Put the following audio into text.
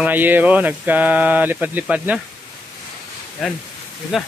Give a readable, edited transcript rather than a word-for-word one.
Mga yero, nagkalipad-lipad na. Yan, yun na.